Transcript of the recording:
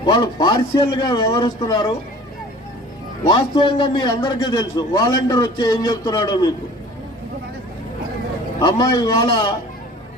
వాళ్ళు పార్షియల్గా వ్యవహరిస్తున్నారు. వాస్తవంగా మీ అందరికీ తెలుసు, వాలంటీర్ వచ్చి ఏం చెప్తున్నాడో మీకు. అమ్మా, ఇవాళ.